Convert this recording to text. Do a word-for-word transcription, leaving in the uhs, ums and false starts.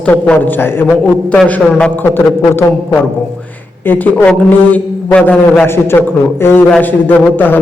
পর্যায় এবং উত্তরাষাঢ়া নক্ষত্রের প্রথম পর্ব। এটি অগ্নি উপাদানের রাশিচক্র। এই রাশির দেবতা হল।